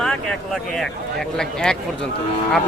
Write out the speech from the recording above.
1 লাখ 1। 1 লাখ 1 পর্যন্ত।